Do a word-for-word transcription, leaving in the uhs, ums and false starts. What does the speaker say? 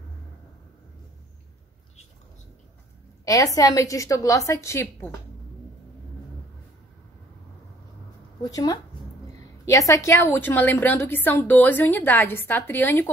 Essa é a ametistoglossa tipo. Última. E essa aqui é a última, lembrando que são doze unidades, tá? Triane.